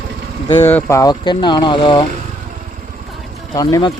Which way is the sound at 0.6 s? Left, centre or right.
Centre.